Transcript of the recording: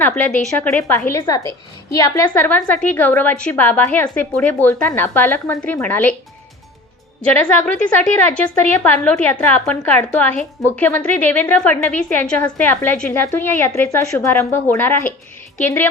आपल्या देशाकडे पाहिले जाते. ही आपल्या सर्वांसाठी गौरवाची बाब आहे, असे पुढे बोलताना पालकमंत्री म्हणाले. जनजागृतीसाठी राज्यस्तरीय पाणलोट यात्रा आपण काढतो आहे. मुख्यमंत्री देवेंद्र फडणवीस यांच्या हस्ते आपल्या जिल्ह्यातून या यात्रेचा शुभारंभ होणार आहे. केंद्रीय.